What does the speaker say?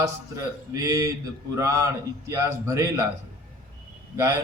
શાસ્ત્ર, વેદ, પુરાણ, ઇતિહાસ ભરેલા છે. ગાય.